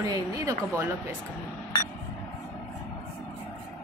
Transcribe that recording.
అయింది. ఇది ఒక బౌల్లోకి వేసుకుందాం.